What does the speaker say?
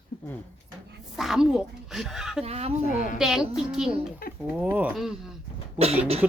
อืม 36 36 แดงจริง โอ้ ๆ ผู้หญิงชุด